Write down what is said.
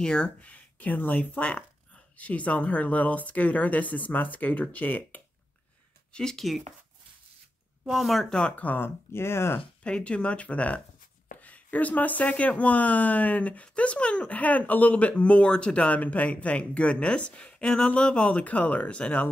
Here can lay flat. She's on her little scooter. This is my scooter chick. She's cute. Walmart.com. Yeah, paid too much for that. Here's my second one. This one had a little bit more to diamond paint, thank goodness. And I love all the colors, and I